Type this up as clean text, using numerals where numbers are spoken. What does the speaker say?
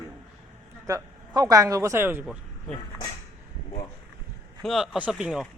ก็เข้ากลางก็บ่ใส่เอาสิบ่นี่ บ่ เฮ้อเอาสปริงเอา